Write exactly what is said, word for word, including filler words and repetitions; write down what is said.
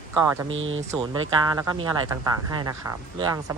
ก็จะมีศูนย์บริการแล้วก็มีอะไรต่างๆให้นะครับ เรื่องส